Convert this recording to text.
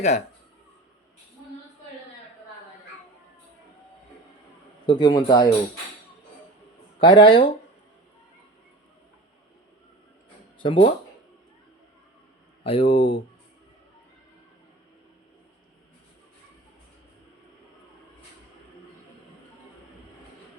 का? तो क्यों म्हणतो आयो? काय रे आयो? शंभू आयो.